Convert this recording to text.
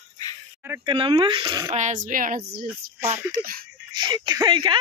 Park का नाम? Park. काय का?